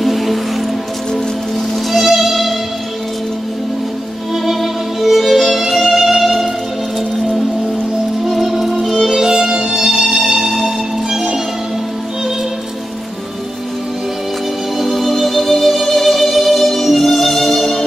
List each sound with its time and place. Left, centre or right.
0.0 s music: centre
1.9 s music: centre
4.5 s music: centre
8.3 s music: centre
9.2 s music: right
9.8 s music: centre
14.8 s music: centre
17.5 s music: centre